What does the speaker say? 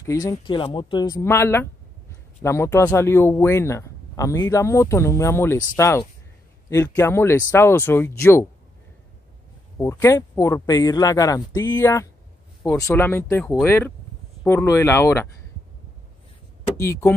Que dicen que la moto es mala, la moto ha salido buena. A mí la moto no me ha molestado. El que ha molestado soy yo. ¿Por qué? Por pedir la garantía, por solamente joder, por lo de la hora. ¿Y cómo?